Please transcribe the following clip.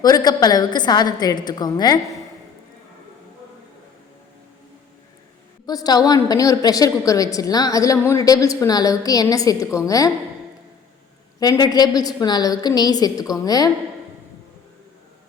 ஒரு கப் அளவுக்கு சாதத்தை எடுத்துக்கோங்க. இப்போ ஸ்டவ் ஆன் பண்ணி ஒரு ப்ரெஷர் குக்கர் வச்சிடலாம். அதில் 3 டேபிள் ஸ்பூன் அளவுக்கு எண்ணெய் சேர்த்துக்கோங்க. 2 டேபிள் ஸ்பூன் அளவுக்கு நெய் சேர்த்துக்கோங்க.